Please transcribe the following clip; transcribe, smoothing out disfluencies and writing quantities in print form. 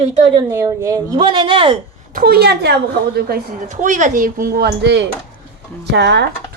여기 떨어졌네요. 예. 이번에는 토이한테 한번 가보도록 하겠습니다. 토이가 제일 궁금한데. 자.